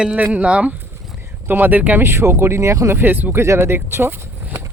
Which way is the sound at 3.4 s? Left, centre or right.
Right.